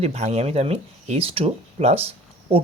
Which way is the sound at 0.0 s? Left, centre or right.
Right.